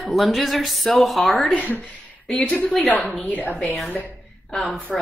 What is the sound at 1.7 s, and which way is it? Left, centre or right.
Speech, left.